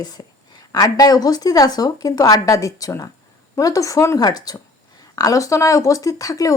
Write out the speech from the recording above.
আড্ডায় উপস্থিত আছো কিন্তু আড্ডা দিচ্ছ না, মূলত ফোন ঘাঁটছো। আলোচনায় উপস্থিত থাকলেও।